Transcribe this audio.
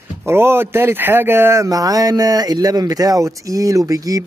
تالت حاجة معانا اللبن بتاعه تقيل وبيجيب.